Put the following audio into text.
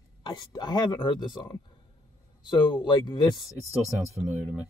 I haven't heard this song. So, like, this... It still sounds familiar to me.